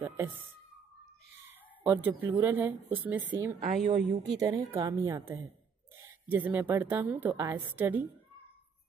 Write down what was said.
S. और जो plural है उसमें सेम I और यू की तरह काम ही आता है। जैसे मैं पढ़ता हूँ तो I study.